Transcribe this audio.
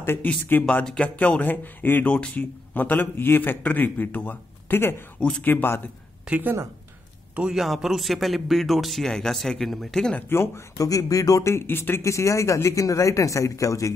है, इसके बाद क्या क्या हो रहा है, ए डॉट सी, मतलब ये फैक्टर रिपीट हुआ, ठीक है। उसके बाद, ठीक है ना, तो यहाँ पर उससे पहले B dot C आएगा सेकंड में, ठीक है ना। क्यों? क्योंकि B dot A इस तरीके से आएगा, लेकिन right hand side क्या हो जाएगी?